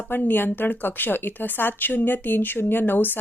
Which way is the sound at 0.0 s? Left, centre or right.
Left.